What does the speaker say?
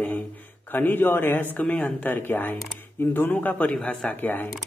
हैं। खनिज और अयस्क में अंतर क्या है, इन दोनों का परिभाषा क्या है।